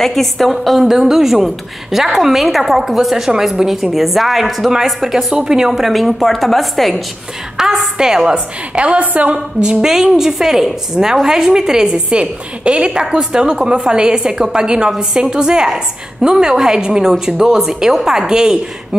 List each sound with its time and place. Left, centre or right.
0.0 s a woman's voice: centre
8.8 s a woman's voice: right; by 18.6 s centre